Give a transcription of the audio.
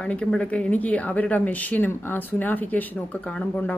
കാണിക്കുമ്പോഴൊക്കെ എനിക്ക് അവരുടെ മെഷീനും ആ സുനാഫിക്കേഷനും ഒക്കെ കാണുമ്പോൾ.